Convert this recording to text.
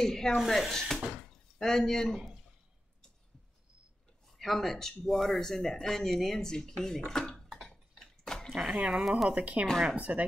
How much onion, how much water is in that onion and zucchini. All right, hang on. I'm going to hold the camera up so they